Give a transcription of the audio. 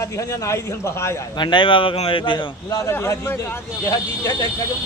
दिहन या नाई दिहन बहाय आया। भंडारी बाबा के हमारे दिहो। मुला यह जीत।